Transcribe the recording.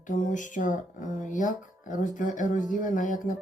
Тому що як розділена як на